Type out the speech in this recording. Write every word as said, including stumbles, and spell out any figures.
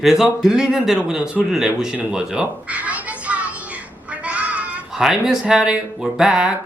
그래서 들리는 대로 그냥 소리를 내보시는 거죠. Hi, Miss Hattie. We're back. Hi, Miss Hattie, we're back.